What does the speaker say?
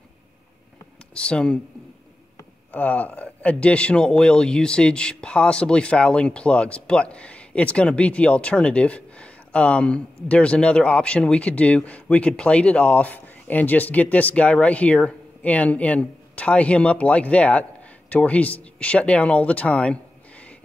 Some additional oil usage, possibly fouling plugs, but it's going to beat the alternative. There's another option we could do. We could plate it off and just get this guy right here and tie him up like that to where he's shut down all the time.